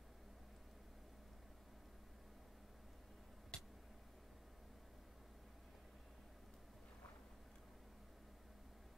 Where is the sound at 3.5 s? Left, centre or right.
Left.